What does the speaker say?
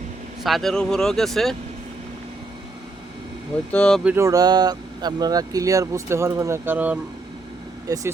ছাদের উপরেও গেছে। হয়তো ভিডিওটা আপনারা ক্লিয়ার বুঝতে পারবেন না, কারণ এসি।